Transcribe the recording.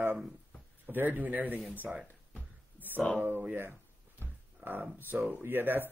They're doing everything inside. So yeah. So yeah, that's.